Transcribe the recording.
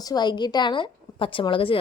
കുറച്ച് വൈകിട്ടാണ് പച്ചമുളക്.